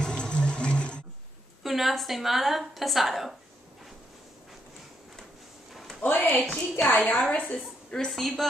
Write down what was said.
Una semana pasado. Oye, chica, ya recibo.